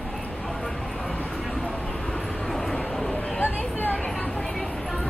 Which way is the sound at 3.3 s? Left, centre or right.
Left.